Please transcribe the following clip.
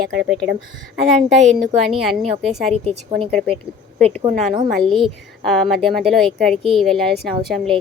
అక్కడ పెట్టడం అదంతా ఎందుకు అని అన్నీ ఒకేసారి తెచ్చుకొని ఇక్కడ పెట్టుకున్నాను. మళ్ళీ మధ్య మధ్యలో ఎక్కడికి వెళ్ళాల్సిన అవసరం.